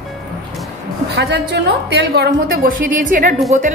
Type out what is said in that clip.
ভাজার জন্য তেল গরম হতে বসিয়ে দিয়েছি। এটা ডুবো তেল।